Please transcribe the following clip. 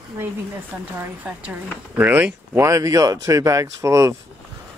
Leaving the Suntory factory. Really? Why have you got two bags full of...